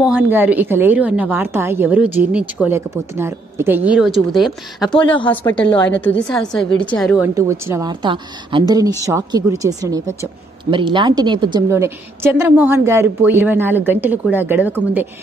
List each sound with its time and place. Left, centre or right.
0.0 s a woman's voice: centre
4.8 s a woman's voice: centre
5.3 s a woman's voice: centre
7.3 s a woman's voice: centre